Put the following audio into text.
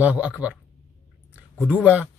Allahu akbar. Ku duba.